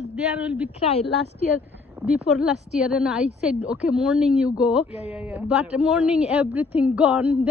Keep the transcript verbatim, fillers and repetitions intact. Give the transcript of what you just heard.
There will be cry. Last year, before last year, and I said, okay, morning you go. Yeah, yeah, yeah. But morning everything gone.